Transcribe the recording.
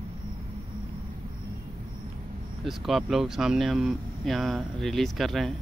इसको आप लोगों के सामने हम यहाँ रिलीज़ कर रहे हैं।